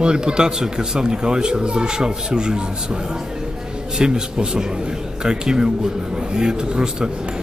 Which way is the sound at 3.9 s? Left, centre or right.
Centre.